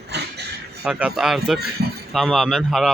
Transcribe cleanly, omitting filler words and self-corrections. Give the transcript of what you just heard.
Fakat artık tamamen harap.